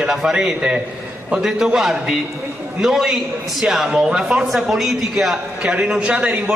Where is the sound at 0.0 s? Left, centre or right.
Centre.